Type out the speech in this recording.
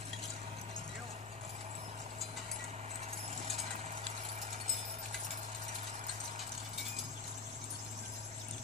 (no speech)